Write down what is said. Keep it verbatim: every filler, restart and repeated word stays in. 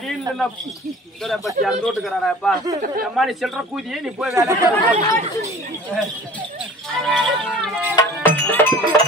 இல்ல பத்தி இறந்து விட்டுக்கிறாராப்பா. அம்மா நீ சில்லற கூதியே நீ போய் வேலை.